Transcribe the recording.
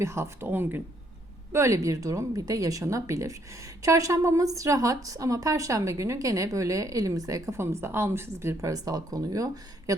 Bir hafta 10 gün. Böyle bir durum bir de yaşanabilir. Çarşambamız rahat ama perşembe günü gene böyle elimize kafamıza almışız bir parasal konuyu ya.